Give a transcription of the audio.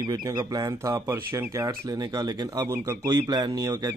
बेटियों का प्लान था पर्शियन कैट्स लेने का, लेकिन अब उनका कोई प्लान नहीं है। वो कहती